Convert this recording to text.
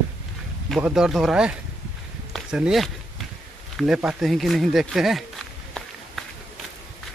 बहुत दर्द हो रहा है। चलिए ले पाते हैं कि नहीं देखते हैं।